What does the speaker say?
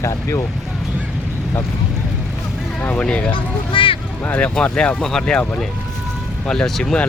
กาศวิว ครับ มาวันนี้ก็ มาแล้วฮอดแล้วมาฮอดแล้วบัดนี้ ฮอดแล้วสิเมื่อ